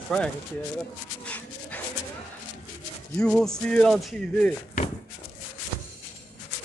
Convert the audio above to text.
Frank, yeah. You will see it on TV.